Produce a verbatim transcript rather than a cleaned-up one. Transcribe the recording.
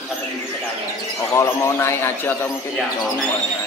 Satu minggu sekali. Oh, kalau mau naik aja atau mungkin Iya, mau naik.